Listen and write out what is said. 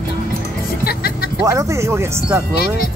Well, I don't think it will get stuck, will it?